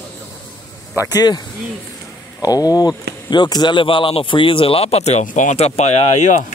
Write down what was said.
Tá aqui? Isso. Oh, viu, quiser levar lá no freezer lá, patrão, pra não atrapalhar aí, ó.